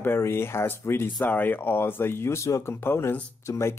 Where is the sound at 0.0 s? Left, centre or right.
Left.